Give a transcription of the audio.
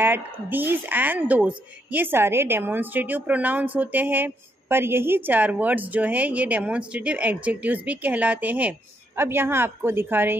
These and those, ये सारे demonstrative pronounce होते हैं। पर यही चार वर्ड्स जो है ये डेमोन्स्ट्रेटिव एडजेक्टिव्स भी कहलाते हैं। अब यहाँ आपको दिखा रही।